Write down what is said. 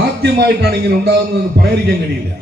ആദ്യമായിട്ടാണ് ഇങ്ങനെ ഉണ്ടാകുന്നതെന്ന് പറയാതിരിക്കാൻ കഴിയില്ല.